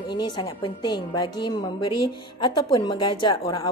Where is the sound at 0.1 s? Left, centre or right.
Centre.